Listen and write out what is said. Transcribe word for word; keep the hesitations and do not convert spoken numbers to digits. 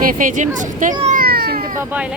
Efe'cim çıktı. Şimdi babayla.